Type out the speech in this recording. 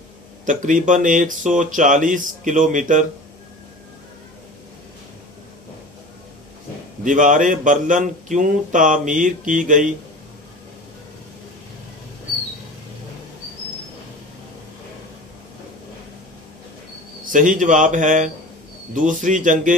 तकरीबन 140 किलोमीटर। दीवार बर्लिन क्यों तामीर की गई? सही जवाब है दूसरी जंग।